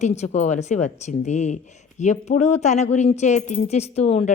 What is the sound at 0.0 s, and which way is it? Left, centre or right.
A woman's voice, left.